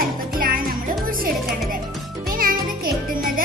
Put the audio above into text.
വലുപ്പത്തിലാണ് നമ്മൾ മുറിച്ചെടുക്കേണ്ടത്. പിന്നെ ഞാനിത് കെട്ടുന്നത്.